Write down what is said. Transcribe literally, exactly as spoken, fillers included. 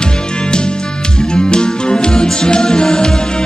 Put your love.